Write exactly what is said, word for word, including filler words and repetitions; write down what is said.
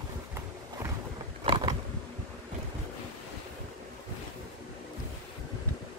(no speech)